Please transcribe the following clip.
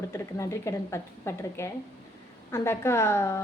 ஒருத்தருக்கு நன்றி கடன் பட்டிருக்கேன். அந்த அக்கா.